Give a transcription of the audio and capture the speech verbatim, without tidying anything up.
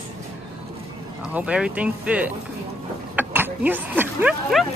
I hope everything fit. Yes.